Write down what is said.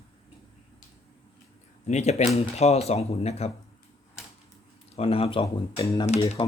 อันนี้จะเป็นท่อสองหุ่นนะครับ ท่อน้ำสองหุ่นเป็นน้ำดีเข้า